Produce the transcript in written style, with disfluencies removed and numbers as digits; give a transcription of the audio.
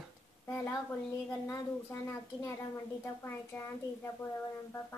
पहला कुल्ली करना, दूसरा नाक की नरम हड्डी तक पानी चढ़ाना, तीसरा पूरे बदन पर।